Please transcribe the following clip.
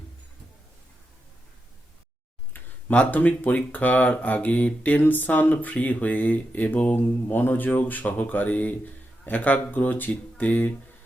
মাধ্যমিক পরীক্ষার আগে টেনশন ফ্রি হয়ে এবং মনোযোগ সহকারে একাগ্র চিত্তে।